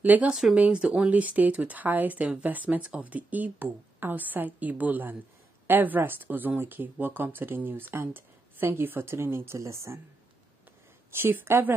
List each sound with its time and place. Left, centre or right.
0.0 s speech: right
0.3 s speech: centre; by 9.9 s right
11.1 s speech: right